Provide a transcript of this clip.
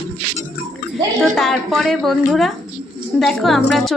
তো তারপরে বন্ধুরা দেখো আমরা।